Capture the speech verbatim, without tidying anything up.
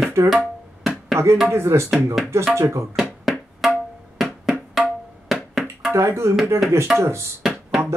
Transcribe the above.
Lifted. Again it is resting out. Just check out. Try to imitate gestures of the